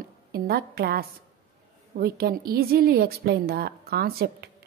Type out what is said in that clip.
In the class, we can easily explain the concept.